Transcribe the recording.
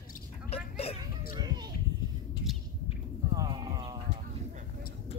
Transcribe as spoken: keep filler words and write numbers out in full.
Oh my goodness. You ready? Ah.